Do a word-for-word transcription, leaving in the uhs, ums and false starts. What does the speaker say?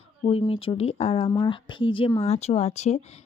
ওই মেচুরি। আর আমার ফ্রিজে মাছও আছে।